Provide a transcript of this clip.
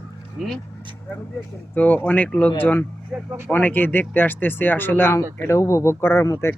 তো অনেক লোকজন অনেকেই দেখতে আসতেছে। আসলে এটা উপভোগ করার মতো।